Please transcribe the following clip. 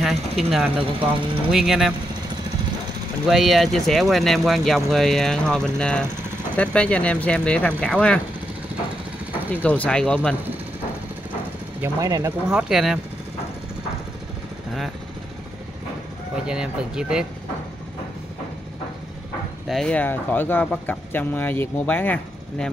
Hai chân nền rồi còn nguyên nha anh em. Mình quay chia sẻ với anh em qua vòng rồi hồi mình test máy cho anh em xem để tham khảo ha. Tiếng cù xài gọi mình. Dòng máy này nó cũng hot nha anh em. Đó. Quay cho anh em từng chi tiết để khỏi có bất cập trong việc mua bán ha anh em.